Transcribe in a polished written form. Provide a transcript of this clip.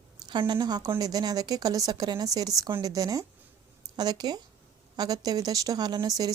ಹಣ್ಣನ್ನು ಹಾಕ್ಕೊಂಡಿದ್ದೇನೆ. ಅದಕ್ಕೆ ಕಲ್ಲು ಸಕ್ಕರೆಯನ್ನು ಸೇರಿಸಿಕೊಂಡಿದ್ದೇನೆ. ಅದಕ್ಕೆ ಅಗತ್ಯವಿದ್ದಷ್ಟು ಹಾಲನ್ನು.